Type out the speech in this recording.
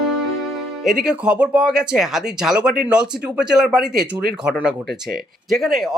এদিকে খবর পাওয়া গেছে, হাদির ঝালকাঠির নলছিটি উপজেলার বাড়িতে চুরির ঘটনা ঘটেছে, যেখানে।